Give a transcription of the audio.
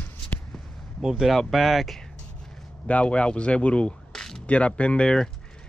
Moved it out back. That way I was able to get up in there.